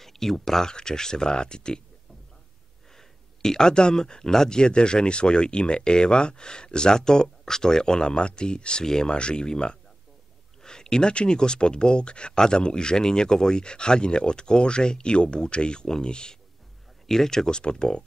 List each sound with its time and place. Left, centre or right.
0.0 s speech: centre
0.7 s speech: left
3.0 s speech: centre
4.6 s speech: left
17.0 s speech: centre
17.5 s speech: left